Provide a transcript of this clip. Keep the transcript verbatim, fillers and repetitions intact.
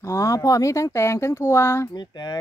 อ๋อพ่อมีทั้งแตงทั้งถั่ว มีแต